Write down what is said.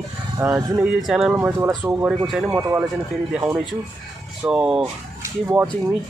जुन यो च्यानलमा मैले तपाईँलाई सो गरेको छैन, म तपाईँलाई चाहिँ फेरि देखाउने छु। So keep watching me.